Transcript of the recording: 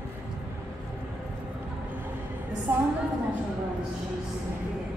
The sound of the natural world has changed significantly.